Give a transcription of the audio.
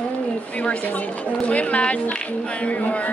We were 16. We met when we were